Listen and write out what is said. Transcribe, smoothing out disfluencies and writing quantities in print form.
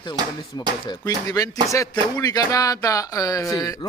Un bellissimo presepe. Quindi 27, unica data. Sì.